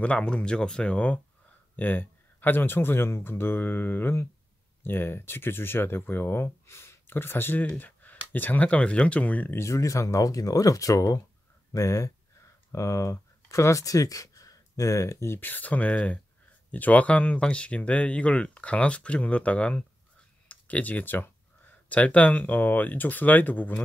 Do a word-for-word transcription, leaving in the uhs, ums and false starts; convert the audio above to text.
건 아무런 문제가 없어요. 예. 하지만 청소년 분들은 예, 지켜주셔야 되고요. 그리고 사실 이 장난감에서 영 점 이 줄 이상 나오기는 어렵죠. 네. 어, 플라스틱, 예, 이 피스톤에 이 정확한 방식인데 이걸 강한 스프링을 넣었다간 깨지겠죠. 자, 일단 어, 이쪽 슬라이드 부분은